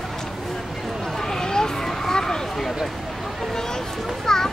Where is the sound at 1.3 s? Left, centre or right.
Left.